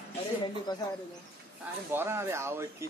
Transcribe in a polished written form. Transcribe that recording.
अरे सँडी, कसो आहे रे तूं? अरे बरो रे, आवय.